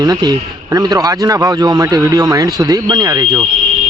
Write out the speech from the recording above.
નથી. અને મિત્રો, આજના ભાવ જોવા માટે વિડીયોમાં એન્ડ સુધી બન્યા રહેજો.